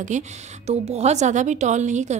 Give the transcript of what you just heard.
लगे। तो बहुत ज़्यादा भी टॉल नहीं करना।